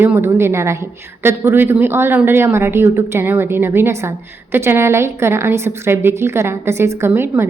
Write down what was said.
व्हिडिओमधून देणार आहे. तत्पूर्वी तुम्ही ऑलराऊंडर या मराठी यूट्यूब चॅनलमध्ये नवीन असाल तर चॅनल लाईक करा आणि सबस्क्राईब देखील करा. तसेच कमेंटमध्ये.